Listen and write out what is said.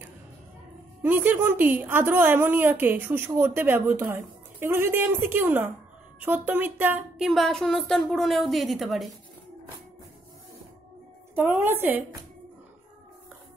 নিচের কোনটি আর্দ্র অ্যামোনিয়াকে শুষ্ক করতে ব্যবহৃত হয়? এগুলো যদি এমসিকিউ না, সত্য মিথ্যা কিংবা শূন্যস্থান পূরণেও দিয়ে দিতে পারে। তারপর বলেছে।